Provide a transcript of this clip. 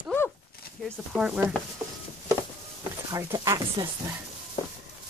Ooh, here's the part where it's hard to access the.